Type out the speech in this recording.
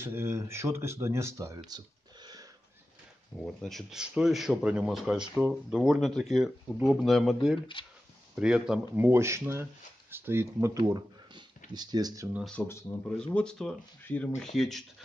Щетка сюда не ставится. Вот, значит, что еще про него можно сказать? Что довольно-таки удобная модель, при этом мощная. Стоит мотор, естественно, собственного производства фирмы Hecht.